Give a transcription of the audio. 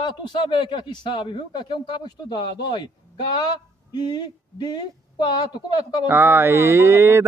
Pra tu saber que aqui sabe, viu? Que aqui é um cabo estudado, olha. K, I, D, 4. Como é que o cabo Aí,